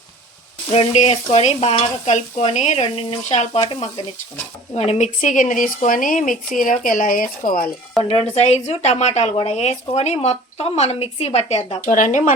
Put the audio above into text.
రెండు వేసుకొని బాగా కలుపుకొని 2 నిమిషాల పాటు మగ్గనిచ్చుకుందాం. మనం మిక్సీ గిన్నె తీసుకొని మిక్సీలోకి ఇలా వేసుకోవాలి. రెండు సైజు టమాటాలు కూడా వేసుకొని మొత్తం మనం మిక్సీ పట్టేద్దాం. చూడండి, మన